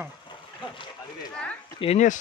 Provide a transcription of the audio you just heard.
ఏం చేస్తావు?